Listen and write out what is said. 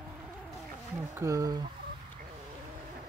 Donc.